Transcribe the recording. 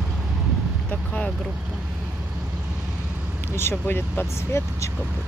Такая группа. Еще будет подсветочка.